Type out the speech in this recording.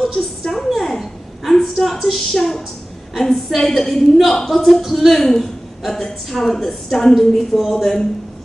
Just stand there and start to shout and say that they've not got a clue of the talent that's standing before them.